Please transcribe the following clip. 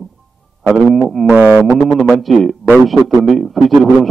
అతనికి ముందు ముందు మంచి భవిష్యత్తు ఉంది. Feature films.